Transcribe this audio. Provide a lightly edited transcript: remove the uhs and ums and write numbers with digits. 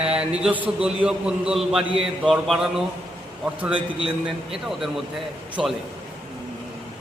নিজস্ব দলীয় কোন্দল বাড়িয়ে দর বাড়ানো, অর্থনৈতিক লেনদেন, এটা ওদের মধ্যে চলে।